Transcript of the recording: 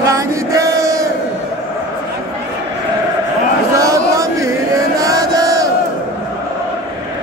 Regn i dag, og så Brøndby hele natten.